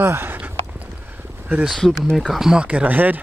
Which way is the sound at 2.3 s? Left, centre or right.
Centre.